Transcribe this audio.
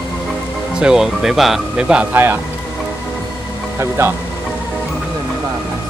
所以我没办法拍啊，拍不到。这个没办法拍。